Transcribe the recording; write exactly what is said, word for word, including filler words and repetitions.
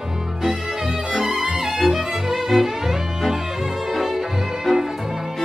(no speech)